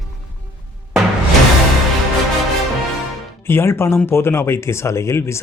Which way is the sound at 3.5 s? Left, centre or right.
Left.